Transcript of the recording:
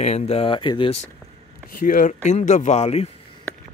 And it is here in the valley.